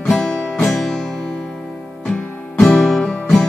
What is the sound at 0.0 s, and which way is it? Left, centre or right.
Music, centre.